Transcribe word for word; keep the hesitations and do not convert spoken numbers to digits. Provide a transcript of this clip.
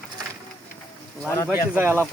Line পাইছে যায় আলাপ।